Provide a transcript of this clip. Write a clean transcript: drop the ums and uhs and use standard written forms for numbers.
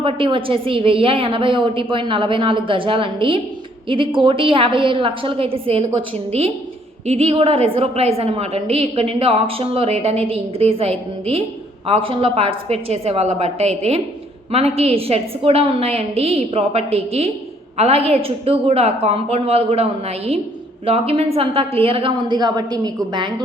Property వచ్చేసి 1081.44 గజాలండి. ఇది 1,57,00,000కి అయితే సేల్కి వచ్చింది. ఇది కూడా రిజర్వ్ ప్రైస్ అనమాట అండి. ఇక్కడ నుండి ఆక్షన్లో రేట్ అనేది ఇంక్రీజ్ అవుతుంది. ఆక్షన్లో పార్టిసిపేట్ చేసే వాళ్ళ బట్టి అయితే. మనకి షెడ్స్ కూడా ఉన్నాయండి ఈ ప్రాపర్టీకి. అలాగే చుట్టూ కూడా కాంపౌండ్ వాల్ కూడా ఉన్నాయి. డాక్యుమెంట్స్ అంతా క్లియర్గా ఉంది కాబట్టి మీకు బ్యాంక్.